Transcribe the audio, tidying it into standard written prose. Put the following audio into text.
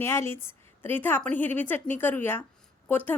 आलीच. तर इथं आपण हिरवी चटणी करूया.